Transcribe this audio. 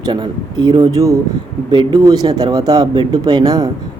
Channel. ఈరోజు bed పోసిన తర్వాత బెడ్ పైన.